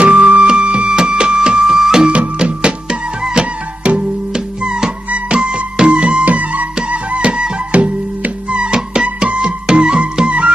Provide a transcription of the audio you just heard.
(no speech)